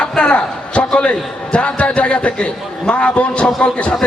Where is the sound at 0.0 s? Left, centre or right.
Left.